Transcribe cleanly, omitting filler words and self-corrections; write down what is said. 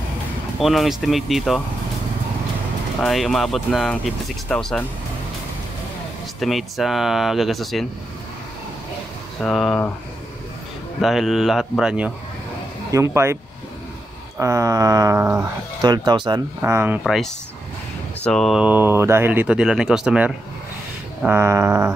Unang estimate dito ay umabot ng 56,000 estimate sa gagastusin. So dahil lahat brand new. Yung pipe, 12,000 ang price. So dahil dito dila ni customer,